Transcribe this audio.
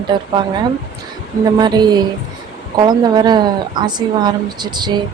இருப்பாங்க. இந்த மாதிரி குழந்த வேறு அசைவ ஆரம்பிச்சிருச்சு.